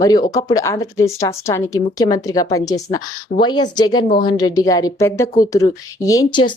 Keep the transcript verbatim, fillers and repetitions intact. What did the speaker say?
మరియు ఒకప్పుడు ఆంధ్రప్రదేశ్ రాష్ట్రానికి ముఖ్యమంత్రిగా పనిచేసిన వైఎస్ జగన్మోహన్ రెడ్డి గారి పెద్ద కూతురు ఏం చేస్తుంది?